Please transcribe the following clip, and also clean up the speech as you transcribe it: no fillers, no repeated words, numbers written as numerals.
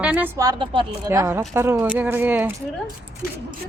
స్వార్థపరులు కదా. ఎవరు వస్తారు రోజు ఇక్కడికి? చూడు.